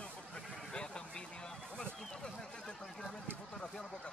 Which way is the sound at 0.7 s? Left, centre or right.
Left.